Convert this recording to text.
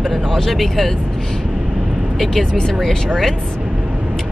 Bit of nausea because it gives me some reassurance.